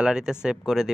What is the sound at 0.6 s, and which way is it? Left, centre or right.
Speech, centre.